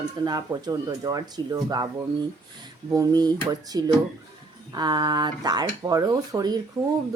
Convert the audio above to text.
যন্ত্রণা, প্রচণ্ড জ্বর ছিল, গা বমি বমি হচ্ছিলো। তারপরেও শরীর খুব।